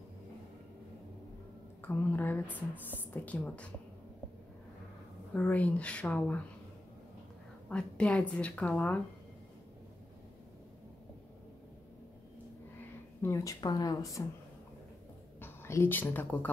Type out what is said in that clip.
Кому нравится с таким вот rain shower. Опять зеркала. Мне очень понравился лично такой.